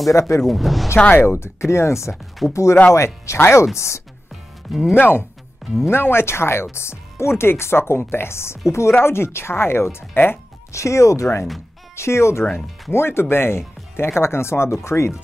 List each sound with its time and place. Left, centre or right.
0.1 s speech: left
0.4 s speech: centre
1.1 s speech: left
4.9 s speech: left
10.7 s speech: left
11.9 s speech: left